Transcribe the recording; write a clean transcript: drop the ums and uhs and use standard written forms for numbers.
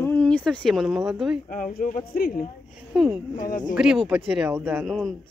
Ну, не совсем он молодой. А, уже его подстригли? Ну, Молодого. Гриву потерял, да. Но он.